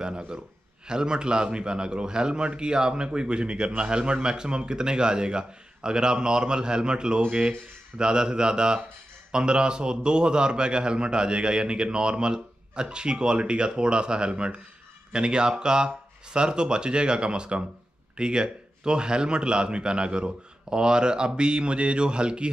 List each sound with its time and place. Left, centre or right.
0.0 s a man's voice: right